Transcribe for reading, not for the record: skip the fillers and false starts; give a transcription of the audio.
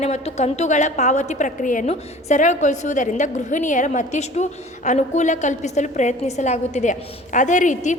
ಮತ್ತು ಕಂತುಗಳ ಪಾವತಿ ಪ್ರಕ್ರಿಯೆಯನ್ನು ಸರಳಗೊಳಿಸುವುದರಿಂದ ಗೃಹಿಣಿಯರ ಮತ್ತಿಷ್ಟು ಅನುಕೂಲ ಕಲ್ಪಿಸಲು ಪ್ರಯತ್ನಿಸಲಾಗುತ್ತಿದೆ. ಅದೇ ರೀತಿ.